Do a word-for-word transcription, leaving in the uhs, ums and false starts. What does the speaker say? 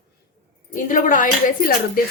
ఇందులో కూడా ఆయిల్ వేసి ఇలా రుద్దేసుకోవాలి.